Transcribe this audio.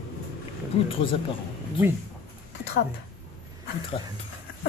Poutres apparentes. Oui. Poutrape. Poutrape.